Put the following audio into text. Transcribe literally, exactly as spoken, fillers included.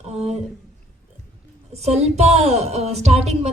ಸ್ವಲ್ಪ ಸ್ಟಾರ್ಟಿಂಗ್.